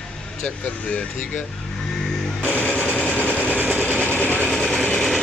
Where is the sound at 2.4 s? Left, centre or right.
Left.